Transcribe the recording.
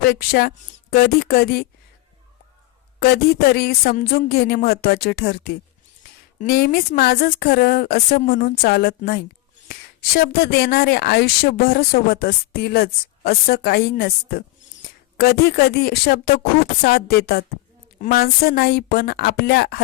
पेक्षा कधी कधी कधीतरी समजून घेणे महत्त्वाचे ठरते. नेहमीच माझंच खरं असं म्हणून चालत नाही. शब्द देणारे आयुष्यभर सोबत असतीलच असं काही नसतं. कधी कधी शब्द खूप साथ देतात, माणसं नाही, पण आपल्या.